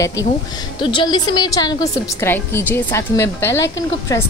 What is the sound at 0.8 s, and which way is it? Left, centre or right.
A woman's voice, centre.